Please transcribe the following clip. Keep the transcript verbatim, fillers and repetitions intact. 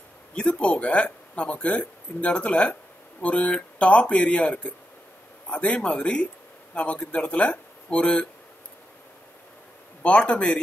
இது போக நமக்கு இந்த இடத்துல ஒரு டாப் ஏரியா இருக்கு. அதே மாதிரி நமக்கு இந்த இடத்துல ஒரு பாட்டம் ஏரியா.